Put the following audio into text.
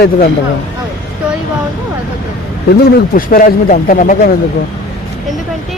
అవుతుంది అంటారు. అవును, స్టోరీ బాగుంటే వర్కౌట్ అవుతుంది. ఎందుకు మీకు పుష్పరాజ్ మీద అంత నమ్మకం ఎందుకు? ఎందుకంటే.